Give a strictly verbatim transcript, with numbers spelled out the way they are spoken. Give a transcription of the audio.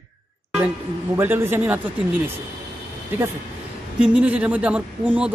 Bank মোবাইলটা লইছি আমি মাত্র তিন দিন হয়েছে, ঠিক আছে, তিন দিন হয়েছে। এটার মধ্যে আমার কোনো।